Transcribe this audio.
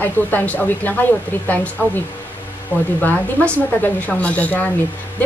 Ay 2 times a week lang kayo, 3 times a week. O, diba? Di mas matagal nyo siyang magagamit.